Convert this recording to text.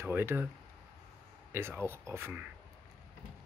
Heute ist auch offen.